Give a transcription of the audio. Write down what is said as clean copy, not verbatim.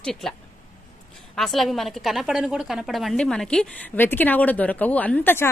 ఇట్లా అసలు అవి మనకి కనపడని కూడా కనపడవండి, మనకి వెతికినా కూడా దొరకవు. అంత.